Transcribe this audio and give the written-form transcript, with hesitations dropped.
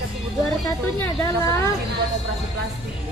Juara satunya adalah Izin buat operasi plastik.